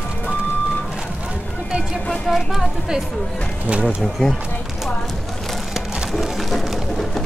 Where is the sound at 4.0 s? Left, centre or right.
Centre.